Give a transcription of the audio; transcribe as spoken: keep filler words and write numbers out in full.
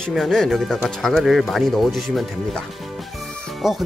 주시면은 여기다가 자갈을 많이 넣어주시면 됩니다. 어,